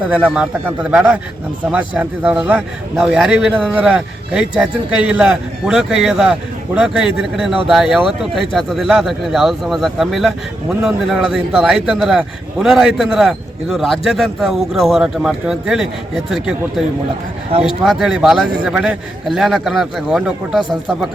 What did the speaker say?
ಅದೆಲ್ಲ ಮಾಡ್ತಕ್ಕಂಥದ್ದು ಬೇಡ. ನಮ್ಮ ಸಮಾಜ ಶಾಂತಿ ತಗೊಳದ. ನಾವು ಯಾರಿಗೂ ಏನದಂದ್ರೆ ಕೈ ಚಾಚಿನ ಕೈ ಇಲ್ಲ, ಕುಡೋ ಕೈ ಅದ. ಕುಡೋ ಕೈ ಇದ್ರ ಕಡೆ ನಾವು ಯಾವತ್ತೂ ಕೈ ಚಾಚೋದಿಲ್ಲ. ಅದ್ರ ಕಡೆ ಯಾವುದೇ ಸಮಾಜ ಕಮ್ಮಿ ಇಲ್ಲ. ಮುಂದೊಂದು ದಿನಗಳದ ಇಂಥದ್ದು ಆಯ್ತಂದ್ರೆ, ಪುನರಾಯ್ತಂದ್ರೆ ಇದು ರಾಜ್ಯಾದ್ಯಂತ ಉಗ್ರ ಹೋರಾಟ ಮಾಡ್ತೇವೆ ಅಂತೇಳಿ ಎಚ್ಚರಿಕೆ ಕೊಡ್ತೇವೆ ಈ ಮೂಲಕ. ಎಷ್ಟು ಮಾತು ಹೇಳಿ ಬಾಲಾಜಿ ಜಬಡೆ, ಕಲ್ಯಾಣ ಕರ್ನಾಟಕ ಗೊಂಡ ಒಕ್ಕೂಟ ಸಂಸ್ಥಾಪಕ.